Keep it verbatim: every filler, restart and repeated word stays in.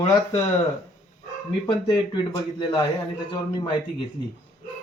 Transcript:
मुळात अ, मी पण ते ट्विट बघितलेलं आहे आणि त्याच्यावर मी माहिती घेतली.